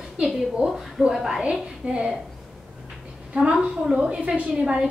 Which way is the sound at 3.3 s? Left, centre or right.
Right.